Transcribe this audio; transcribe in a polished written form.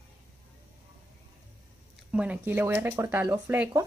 Bueno, aquí le voy a recortar los flecos.